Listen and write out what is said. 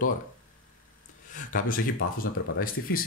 Τώρα. Κάποιος έχει πάθος να περπατάει στη φύση.